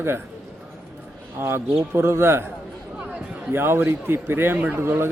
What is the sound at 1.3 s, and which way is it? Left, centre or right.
Speech, right.